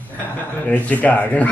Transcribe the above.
Chika.